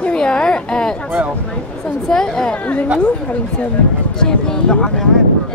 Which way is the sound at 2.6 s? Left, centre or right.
Left.